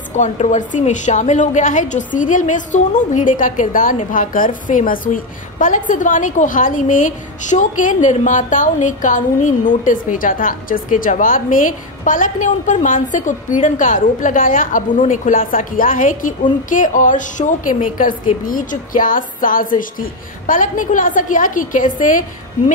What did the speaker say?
Controversy में शामिल हो गया है, जो सीरियल में सोनू भिड़े का किरदार निभाकर फेमस हुई। पलक सिधवानी को हाल ही में शो के निर्माताओं ने कानूनी नोटिस भेजा था, जिसके जवाब में पलक ने उन पर मानसिक उत्पीड़न का आरोप लगाया। अब उन्होंने खुलासा किया है कि उनके और शो के मेकर्स के बीच क्या साजिश थी। पलक ने खुलासा किया कि कैसे।